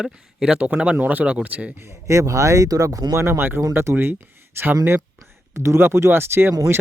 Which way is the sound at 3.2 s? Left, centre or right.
Right.